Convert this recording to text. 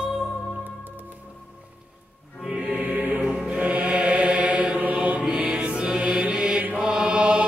Eu quero misericórdia.